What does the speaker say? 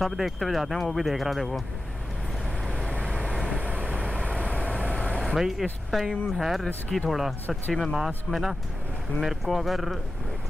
सब देखते हुए जाते हैं, वो भी देख रहा देखो भाई। इस टाइम है रिस्की थोड़ा सच्ची में, मास्क में ना मेरे को अगर।